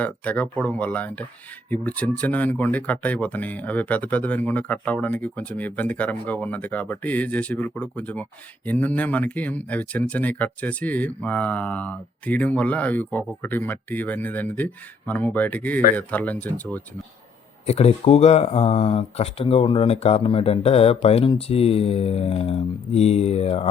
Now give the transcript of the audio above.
తెగకపోవడం వల్ల, అంటే ఇప్పుడు చిన్న చిన్నవి అనుకోండి కట్ అయిపోతున్నాయి. అవి పెద్ద పెద్దవి అనుకోండి కట్ అవ్వడానికి కొంచెం ఇబ్బందికరంగా ఉన్నది కాబట్టి జేసీబీలు కూడా కొంచెం ఎన్నున్నాయి మనకి అవి చిన్న చిన్నవి కట్ చేసి తీయడం వల్ల అవి ఒక్కొక్కటి మట్టి ఇవన్నీ అనేది మనము బయటికి తరలించవచ్చును. ఇక్కడ ఎక్కువగా కష్టంగా ఉండడానికి కారణం ఏంటంటే పైనుంచి ఈ.